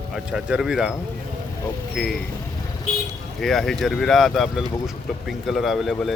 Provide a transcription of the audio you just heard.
अच्छा, gerbera. Okay, हे आहे जरबिरा. आता आपल्याला बघू शकतो, pink colour available आहे.